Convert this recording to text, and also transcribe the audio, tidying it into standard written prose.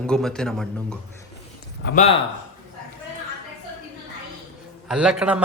ನಂಗೂ ಮತ್ತೆ ನಮ್ಮ ಅಣ್ಣಂಗೂ. ಅಮ್ಮ, ಅಲ್ಲ ಕಣಮ್ಮ.